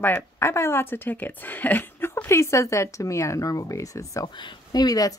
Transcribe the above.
I buy lots of tickets. Nobody says that to me on a normal basis, so maybe that's